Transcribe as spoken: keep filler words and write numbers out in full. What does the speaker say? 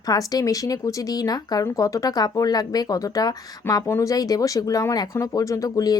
ফার্স্টেই মেশিনে কুচি দিই না, কারণ কতটা কাপড় লাগবে, কতটা মাপ অনুযায়ী দেবো সেগুলো আমার এখনও পর্যন্ত গুলিয়ে।